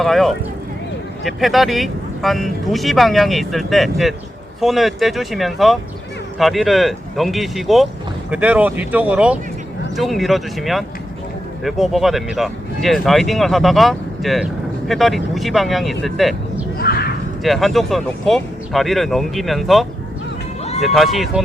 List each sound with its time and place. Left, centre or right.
0.0 s speech: centre
16.7 s a sound: left
17.4 s speech: centre